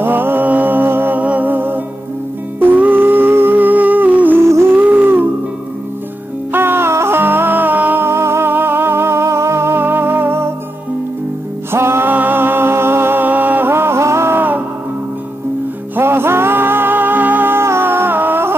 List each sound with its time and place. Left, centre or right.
0.0 s music: right
4.4 s music: right
4.7 s a sound: right
6.5 s music: right
11.7 s music: right
12.1 s music: right
16.0 s music: right